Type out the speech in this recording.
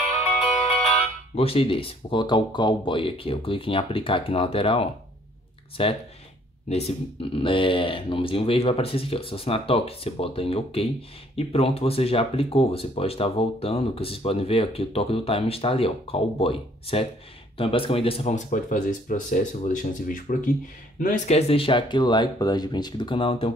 Gostei desse. Vou colocar o cowboy aqui. Eu clico em aplicar aqui na lateral, ó, certo? Nesse nomezinho verde vai aparecer isso aqui, ó. Selecionar toque, você bota em OK e pronto, você já aplicou. Você pode estar voltando, que vocês podem ver aqui, o toque do time está ali, ó, cowboy, certo? Então é basicamente dessa forma você pode fazer esse processo. Eu vou deixando esse vídeo por aqui. Não esquece de deixar aquele like para dar de frente aqui do canal. Então.